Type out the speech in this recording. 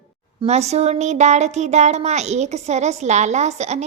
મસૂરની દાળથી દાળમાં એક સરસ લાલાશ અને